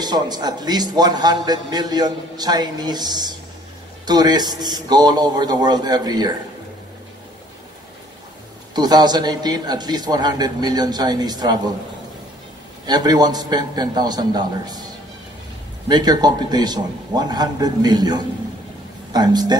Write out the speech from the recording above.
At least 100 million Chinese tourists go all over the world every year. 2018, at least 100 million Chinese traveled. Everyone spent $10,000. Make your computation, 100 million times 10.